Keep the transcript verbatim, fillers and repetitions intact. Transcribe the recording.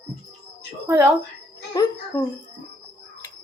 Hello.